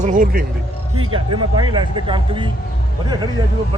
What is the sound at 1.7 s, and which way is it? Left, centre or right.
Speech, centre.